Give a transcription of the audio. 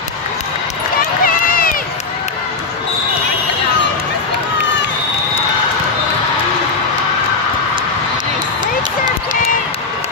Great serve, Kate!